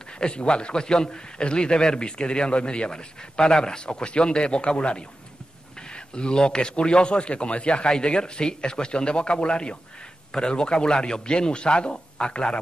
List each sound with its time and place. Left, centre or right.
0.0 s a man's voice: left